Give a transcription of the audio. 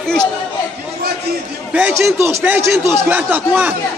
Печень туш, печень туш, коьрта туа.